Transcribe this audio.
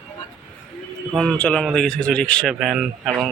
এখন চলার মধ্যে কিছু কিছু রিক্সা, ভ্যান এবং।